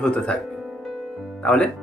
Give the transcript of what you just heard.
হতে থাকবে। তাহলে।